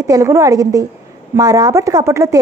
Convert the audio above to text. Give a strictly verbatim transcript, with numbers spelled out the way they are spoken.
తెలుగులో అడిగింది. మా రాబర్ట్కి అప్పట్లో.